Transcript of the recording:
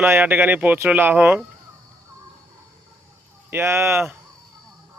या ठिकाणी पोहोचलेलो आहो. या.